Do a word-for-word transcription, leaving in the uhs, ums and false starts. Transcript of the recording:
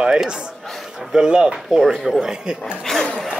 Eyes, the love pouring away.